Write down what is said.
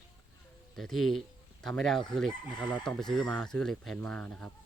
แต่ที่ทำไม่ได้ก็คือเหล็กนะครับ เราต้องไปซื้อมาซื้อเหล็กแผ่นมานะครับ